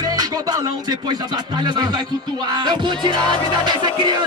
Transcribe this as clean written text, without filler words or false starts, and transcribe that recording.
Igual balão, depois da batalha nós vai flutuar. Eu vou tirar a vida dessa criança.